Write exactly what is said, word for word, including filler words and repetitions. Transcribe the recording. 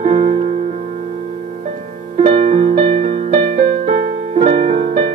(no speech)